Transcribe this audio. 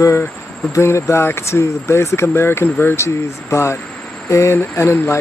We're bringing it back to the basic American virtues, but in an enlightened.